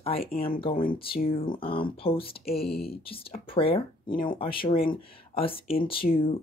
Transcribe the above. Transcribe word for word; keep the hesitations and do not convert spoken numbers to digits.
I am going to um, post a just a prayer, you know, ushering us into.